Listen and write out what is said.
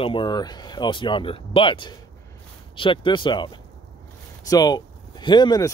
Somewhere else yonder. But check this out. So him and his